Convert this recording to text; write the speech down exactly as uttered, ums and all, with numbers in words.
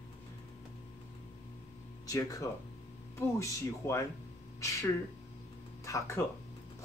杰克不喜欢吃塔克。